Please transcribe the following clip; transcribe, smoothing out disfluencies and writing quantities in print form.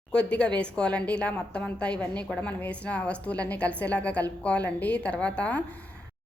కొద్దిగా వేసుకోవాలండి. ఇలా మొత్తం అంతా ఇవన్నీ కూడా మనం వేసిన వస్తువులన్నీ కలిసేలాగా కలుపుకోవాలండి. తర్వాత.